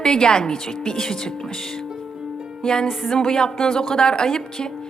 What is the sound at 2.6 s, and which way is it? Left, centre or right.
A woman's voice, left.